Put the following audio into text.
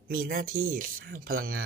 มีหน้าที่สร้างพลังงาน